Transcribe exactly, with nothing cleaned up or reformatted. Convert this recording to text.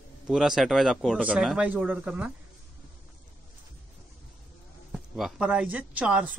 पूरा set wise आपको order करना है, set wise order करना है। वाह, प्राइस है चार सौ।